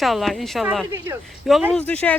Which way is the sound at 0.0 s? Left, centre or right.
Centre.